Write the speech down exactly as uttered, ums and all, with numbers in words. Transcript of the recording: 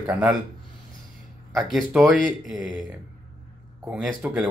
Canal. Aquí estoy eh, con esto que le